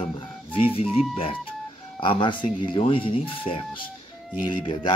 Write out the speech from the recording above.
Ama, vive liberto, a amar sem grilhões e nem ferros, e em liberdade.